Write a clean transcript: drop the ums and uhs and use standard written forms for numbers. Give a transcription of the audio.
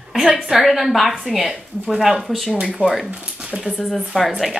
I like started unboxing it without pushing record, but this is as far as I got.